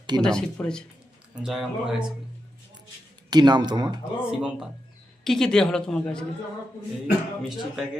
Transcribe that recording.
কোথায় কি নাম? সিট পড়েছে? Jayrampur high school. কি নাম তোমার? শিবম পাল। কি কি দেওয়া হলো তোমার কাছে? এই মিষ্টির প্যাকেট।